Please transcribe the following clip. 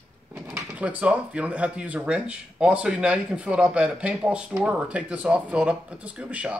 Clicks off. You don't have to use a wrench. Also, now you can fill it up at a paintball store or take this off, fill it up at the scuba shop.